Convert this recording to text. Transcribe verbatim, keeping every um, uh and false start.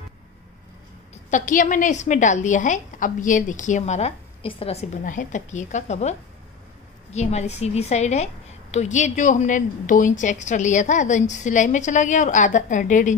तो तकिया मैंने इसमें डाल दिया है। अब ये देखिए हमारा इस तरह से बना है तकिए का कवर। ये हमारी सीधी साइड है। तो ये जो हमने दो इंच एक्स्ट्रा लिया था, आधा इंच सिलाई में चला गया और आधा डेढ़ इंच।